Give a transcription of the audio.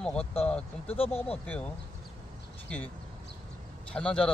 먹었다. 좀 뜯어 먹으면 어때요? 솔직히 잘만 자라.